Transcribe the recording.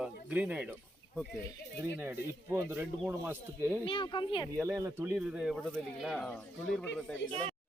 Green ஆயிடும். Green ஆயிடும். இப்போ இந்த 2-3 மாசத்துக்கு இந்த இலையெல்லாம் துளிர் விடுறது இல்லைங்களா? துளிர் விடுற டைம் இதெல்லாம்.